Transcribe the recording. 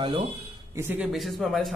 लो। इसी के बेसिस पे हमारे।